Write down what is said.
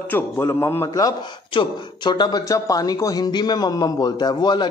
चुप। बोलो मम मतलब चुप। छोटा बच्चा पानी को हिंदी में मम मम बोलता है, वो अलग।